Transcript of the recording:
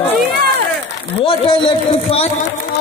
What electrifying.